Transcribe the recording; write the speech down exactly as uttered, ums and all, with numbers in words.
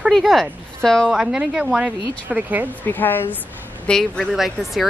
Pretty good. So I'm gonna get one of each for the kids because they really like the cereal.